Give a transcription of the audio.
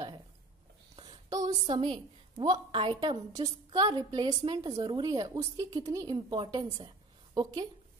है, तो उस समय वो आइटम जिसका रिप्लेसमेंट जरूरी है उसकी कितनी इंपॉर्टेंस है। ओके।